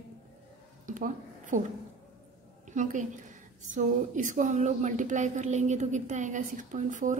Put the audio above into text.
Upon 4. Okay, so इसको हम लोग मल्टीप्लाई कर लेंगे तो कितना आएगा? 6.4.